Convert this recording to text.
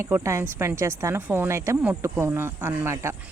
ఎక్కువ time spend చేస్తాను. Phone అయితే ముట్టుకోను అనమాట.